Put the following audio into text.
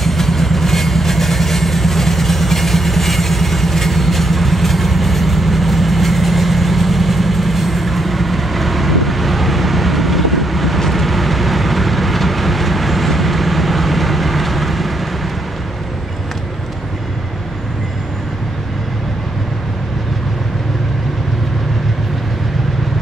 (no speech)